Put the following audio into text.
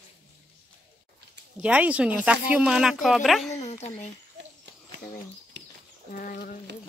E aí, Juninho, tá filmando a cobra? Não, também.